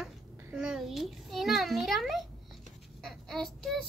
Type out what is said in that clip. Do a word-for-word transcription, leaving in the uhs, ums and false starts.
No, mírame. Este.